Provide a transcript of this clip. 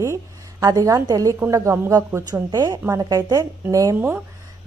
అది కానీ తెలియకుండా గమ్ముగా కూర్చుంటే మనకైతే నేమ్.